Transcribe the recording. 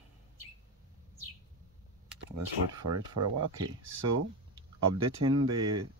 Let's wait for it for a while. Okay, so updating the